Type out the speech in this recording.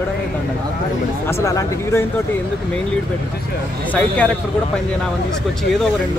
అసలు అలాంటి హీరోయిన్ తోటి ఎందుకు మెయిన్ లీడ్ పెట్టడం? సైడ్ క్యారెక్టర్ కూడా పనిచేయని ఆమెను తీసుకొచ్చి ఏదో ఒక రెండు.